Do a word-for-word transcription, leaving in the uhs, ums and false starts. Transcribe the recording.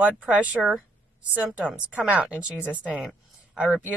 Blood pressure symptoms come out in Jesus' name. I rebuke